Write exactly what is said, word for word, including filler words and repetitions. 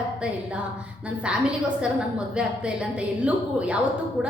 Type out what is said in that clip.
ಆಗ್ತಾ ಇಲ್ಲ, ನನ್ನ ಫ್ಯಾಮಿಲಿಗೋಸ್ಕರ ನಾನು ಮದುವೆ ಆಗ್ತಾ ಇಲ್ಲ ಅಂತ ಎಲ್ಲೂ ಕೂ ಯಾವತ್ತೂ ಕೂಡ.